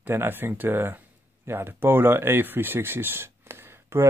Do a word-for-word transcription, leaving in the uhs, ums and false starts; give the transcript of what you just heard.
Then I think the yeah the Polar A three sixty is perhaps.